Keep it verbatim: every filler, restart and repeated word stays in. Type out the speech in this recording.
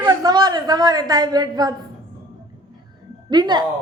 સવારે સવારે થાય બ્રેકફાસ્ટ, ડિનર.